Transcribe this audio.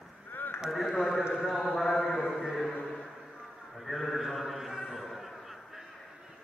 Победу одержал Воробьев Кирилл. Победу одержал Кузнецов.